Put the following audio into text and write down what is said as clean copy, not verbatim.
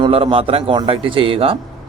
മാത്രം കോൺടാക്റ്റ് ചെയ്യുക.